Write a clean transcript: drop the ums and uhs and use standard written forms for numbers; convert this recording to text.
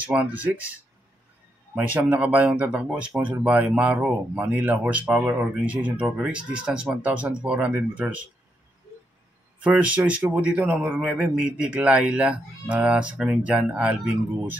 1 to 6. May siyam na kabayong tatakbo, sponsored by Maro, Manila Horsepower Organization Trophy Race, distance 1,400 meters. First choice ko po dito, number 9, Mythic Laila, na sa kanyang John Alvin Guce.